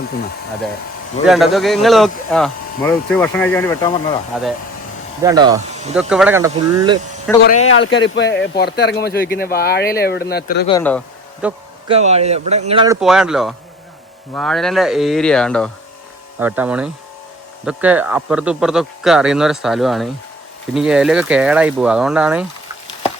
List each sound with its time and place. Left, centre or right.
1.2 s speech: centre
5.2 s speech: centre
6.0 s speech: centre
7.3 s speech: centre
7.7 s speech: left
10.7 s speech: centre
11.4 s speech: centre
11.9 s speech: centre
13.0 s speech: centre